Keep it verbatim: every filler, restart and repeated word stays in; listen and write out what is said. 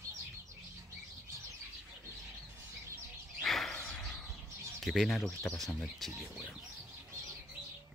Qué pena lo que está pasando en Chile, weón.